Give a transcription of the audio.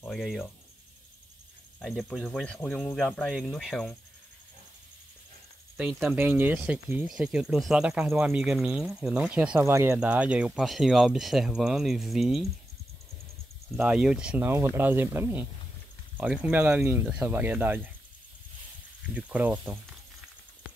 Olha aí, ó. Aí depois eu vou escolher um lugar para ele no chão. Tem também esse aqui. Esse aqui eu trouxe lá da casa de uma amiga minha. Eu não tinha essa variedade, aí eu passei lá observando e vi. Daí eu disse, não, vou trazer pra mim. Olha como ela é linda, essa variedade de cróton.